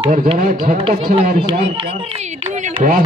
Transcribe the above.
जरा झटका चला यार।